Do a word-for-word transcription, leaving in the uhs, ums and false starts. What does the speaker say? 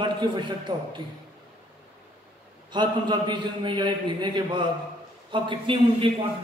की आवश्यकता होती है हर पंद्रह बीस दिन में या एक महीने के बाद। अब कितनी उनकी क्वांटिटी।